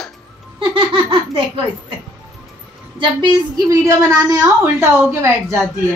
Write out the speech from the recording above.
देखो इसे, जब भी इसकी वीडियो बनाने आओ उल्टा होके बैठ जाती है।